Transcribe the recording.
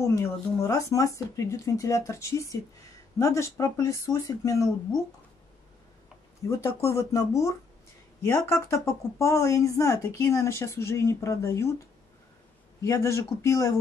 Вспомнила, думаю, раз мастер придет вентилятор чистить, надо ж пропылесосить мне ноутбук. И вот такой вот набор. Я как-то покупала, я не знаю, такие, наверное, сейчас уже и не продают. Я даже купила его.